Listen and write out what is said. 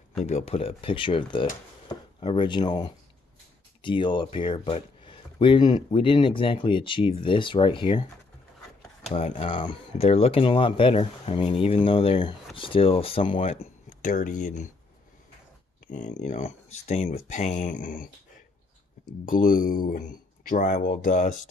Maybe I'll put a picture of the original deal up here, but we didn't exactly achieve this right here, but they're looking a lot better. I mean, even though they're still somewhat dirty and stained with paint and glue and drywall dust.